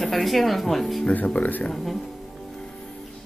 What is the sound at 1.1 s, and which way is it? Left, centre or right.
Speech, left.